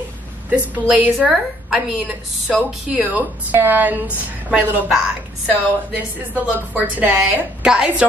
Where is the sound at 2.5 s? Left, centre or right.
Right.